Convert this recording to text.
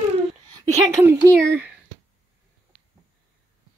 They can't come in here.